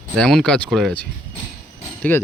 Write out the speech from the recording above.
এমন কাজ করে গেছে, ঠিক আছে।